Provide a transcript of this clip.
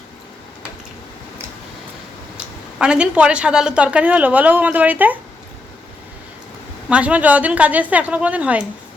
অনেকদিন পরে সাদা আলুর তরকারি হলো বলো আমাদের বাড়িতে। মাসিমা যতদিন কাজে এসছে এখনও কোনোদিন হয়নি।